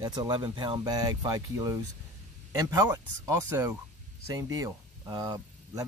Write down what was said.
That's 11-pound bag, 5 kilos. And pellets, also, same deal. 11